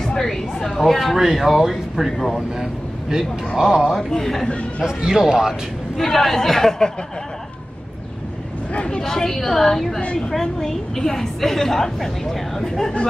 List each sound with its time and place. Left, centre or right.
0.0 s a woman's voice: centre
1.1 s speech: centre
2.1 s speech: centre
2.5 s a man's voice: centre
4.0 s a woman's voice: centre
4.5 s speech: left
4.8 s speech: centre
5.2 s a man's voice: centre
5.5 s a woman's voice: centre
8.7 s speech: left
9.0 s a woman's voice: centre